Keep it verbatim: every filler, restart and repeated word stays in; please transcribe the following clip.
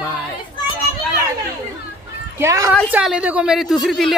क्या हाल चाल है? देखो मेरी दूसरी तिल्ली।